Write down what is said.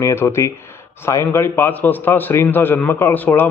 येत होती. सायंकाळी 5 वाजता श्रींचा जन्मकाळ सोहळा.